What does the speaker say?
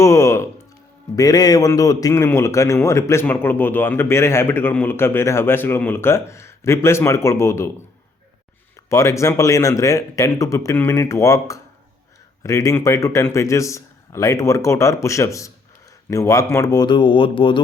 ಬೇರೆ ಒಂದು ಥಿಂಗ್ನ ಮೂಲಕ ನೀವು ರಿಪ್ಲೇಸ್ ಮಾಡ್ಕೊಳ್ಬೋದು. ಅಂದರೆ ಬೇರೆ ಹ್ಯಾಬಿಟ್ಗಳ ಮೂಲಕ, ಬೇರೆ ಹವ್ಯಾಸಗಳ ಮೂಲಕ ರಿಪ್ಲೇಸ್ ಮಾಡ್ಕೊಳ್ಬೋದು. ಫಾರ್ ಎಕ್ಸಾಂಪಲ್ ಏನಂದರೆ, 10 to 15 minute walk, reading 5 to 10 pages, light workout or pushups. ನೀವು ವಾಕ್ ಮಾಡ್ಬೋದು, ಓದ್ಬೋದು.